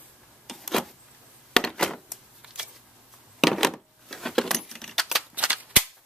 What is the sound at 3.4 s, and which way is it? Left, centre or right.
Keys jangling, centre.